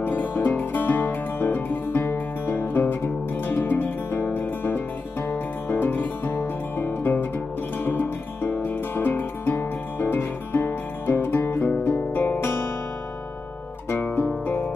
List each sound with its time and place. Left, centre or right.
0.0 s music: left
13.8 s guitar: left